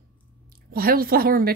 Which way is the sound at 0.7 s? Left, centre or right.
Right.